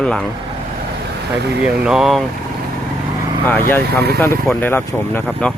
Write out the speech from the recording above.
หลัง ให้พี่ๆน้องๆญาติธรรมทุกท่านทุกคนได้รับชมนะครับเนาะ